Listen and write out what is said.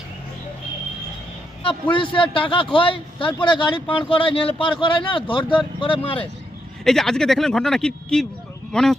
পুলিশের টাকা খোয়, তারপরে গাড়ি পার করায়, নিয়ে পার করায় না, ধর ধর করে মারে। এই যে আজকে দেখলেন ঘটনা, কি কি মনে হচ্ছে?